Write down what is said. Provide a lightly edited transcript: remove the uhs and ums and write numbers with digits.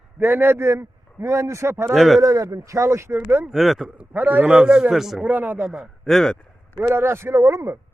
Denedim. Mühendise parayı öyle verdim. Çalıştırdım. Evet. İlhan abi Parayı öyle verdim süpersin. kuran adama. Evet. Öyle rastgele olur mu?